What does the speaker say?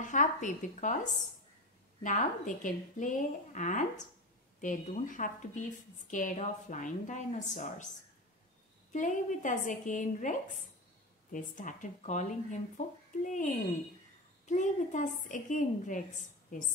Happy because now they can play and they don't have to be scared of flying dinosaurs. Play with us again, Rex. They started calling him for playing. Play with us again, Rex. They